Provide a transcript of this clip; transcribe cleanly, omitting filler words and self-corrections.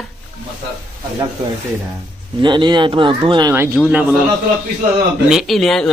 लग तो ऐसे ही रहा है। नहीं, नहीं, तुम भाई झूठ ना बोलो। मसाला थोड़ा पीस ला। नहीं, नहीं।